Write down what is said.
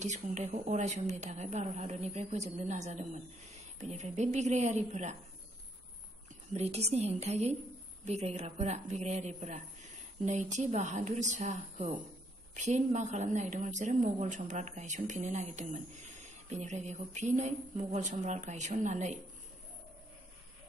British खुंथाइखौ array समनि थाखाय भारत हादरनिफ्राय फोजोबनो नाजादोंमोन। बेनिफ्राय बे बिग्रायारिफोरा, ब्रिटिशनि हेंथायै बिग्रायग्राफोरा, बिग्रायारिफोरा नैथि बाहादुर शाहखौ फिन मा खालामनो नागिरदोंमोन? बिसोरो मुगल सम्राट गायसनफिननो नागिरदोंमोन। बेनिफ्राय बेखौ फिनै मुगल सम्राट गायसननानै।